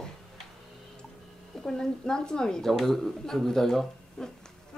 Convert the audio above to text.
これ何つまみ？じゃあ俺曲歌うよ。